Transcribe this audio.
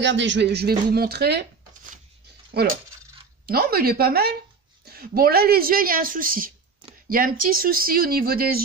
Regardez, je vais vous montrer. Voilà. Non, mais il est pas mal. Bon, là, les yeux, il y a un souci. Il y a un petit souci au niveau des